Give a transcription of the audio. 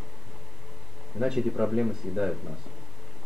Иначе эти проблемы съедают нас.